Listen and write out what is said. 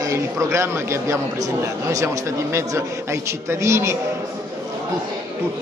Il programma che abbiamo presentato. Noi siamo stati in mezzo ai cittadini.